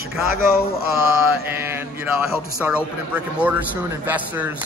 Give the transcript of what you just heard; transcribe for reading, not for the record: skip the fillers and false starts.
Chicago, and you know, I hope to start opening brick and mortar soon. Investors.